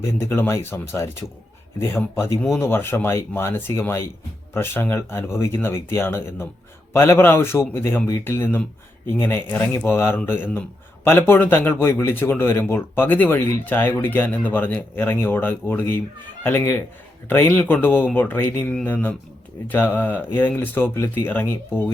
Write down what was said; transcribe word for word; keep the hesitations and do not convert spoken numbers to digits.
ബന്ധുക്കളുമായി സംസാരിച്ചു. ഇദ്ദേഹം പതിമൂന്ന് വർഷമായി മാനസികമായി പ്രശ്നങ്ങൾ അനുഭവിക്കുന്ന വ്യക്തിയാണ് എന്നും പല പ്രാവശ്യവും ഇദ്ദേഹം വീട്ടിൽ നിന്നും ഇങ്ങനെ ഇറങ്ങി പോകാറുണ്ട് എന്നും പലപ്പോഴും തങ്ങൾ പോയി വിളിച്ചു കൊണ്ടുവരുമ്പോൾ പകുതി വഴിയിൽ ചായ കുടിക്കാൻ എന്ന് പറഞ്ഞ് ഇറങ്ങി ഓട ഓടുകയും അല്ലെങ്കിൽ ട്രെയിനിൽ കൊണ്ടുപോകുമ്പോൾ ട്രെയിനിൽ നിന്നും ച- ഏതെങ്കിലും സ്റ്റോപ്പിലെത്തി ഇറങ്ങി പോവുകയും.